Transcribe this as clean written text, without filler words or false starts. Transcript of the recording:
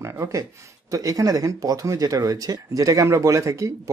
ওকে, তো এখানে দেখেন প্রথমে যেটা রয়েছে, যেটাকে আমরা বলে থাকি।